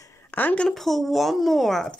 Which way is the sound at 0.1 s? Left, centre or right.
Left.